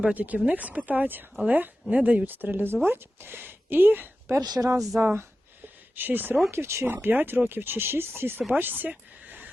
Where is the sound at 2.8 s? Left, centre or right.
Right.